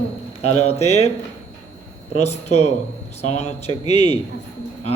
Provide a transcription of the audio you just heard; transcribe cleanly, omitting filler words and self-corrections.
তাহলে অতএব প্রস্থ সমান হচ্ছে কি?